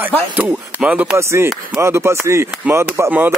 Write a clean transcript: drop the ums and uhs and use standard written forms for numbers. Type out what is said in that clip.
Vai. Tu, manda o passinho, manda o passinho, manda.